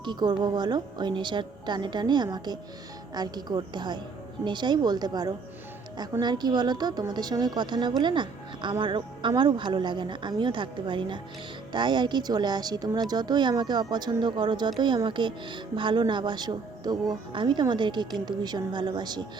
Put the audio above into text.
কি করব বলো, ওই নেশার টানে টানে আমাকে আর কি করতে হয়, নেশাই বলতে পারো। এখন আর কি বলো তো, তোমাদের সঙ্গে কথা না বলে না আমারও ভালো লাগে না, আমিও থাকতে পারি না, তাই আর কি চলে আসি। তোমরা যতই আমাকে অপছন্দ করো, যতই আমাকে ভালো না বাসো, তবুও আমি তোমাদেরকে কিন্তু ভীষণ ভালোবাসি।